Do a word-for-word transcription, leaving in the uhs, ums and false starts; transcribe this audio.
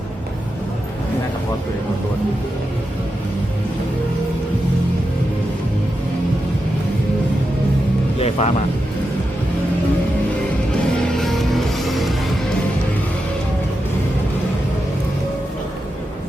น่าจะคอสเพลย์ตัว เรือไฟฟ้ามา